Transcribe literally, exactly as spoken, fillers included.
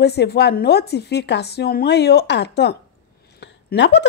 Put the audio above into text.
Resevwa notifikasyon mwen yo a tan. N ap.